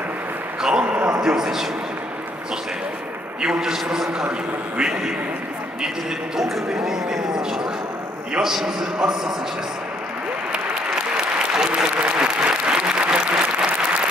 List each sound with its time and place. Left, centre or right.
0.6 s a sound: centre
1.2 s speech: centre
3.4 s speech: centre
4.2 s a man's voice: right
6.3 s speech: centre
11.1 s applause: centre